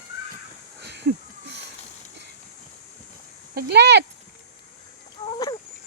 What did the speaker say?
Saglit!